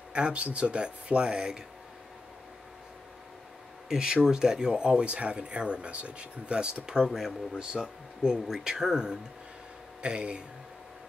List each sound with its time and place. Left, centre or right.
0.1 s speech: right
3.9 s speech: centre